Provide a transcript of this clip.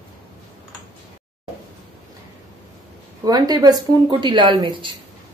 1 tablespoon कुटी लाल मिर्च।